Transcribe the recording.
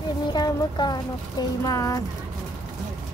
でミラムカー乗っています。